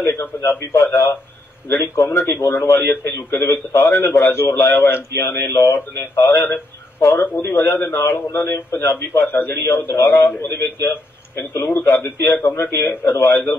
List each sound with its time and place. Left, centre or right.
0.0 s a man's voice: left